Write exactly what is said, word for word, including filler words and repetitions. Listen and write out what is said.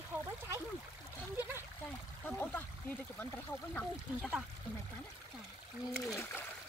ហូបហើយចៃខ្ញុំទៀតណាចាបងអូនតោះនិយាយទៅចម្អិនត្រីហូបវិញណោះចាតោះមិនកាន់ចា។